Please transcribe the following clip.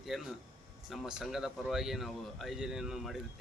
ನಮ್ಮ ಸಂಘದ ಪರವಾಗಿ ನಾವು ಆಯೋಜನೆಯನ್ನು ಮಾಡಿರುತ್ತೇವೆ.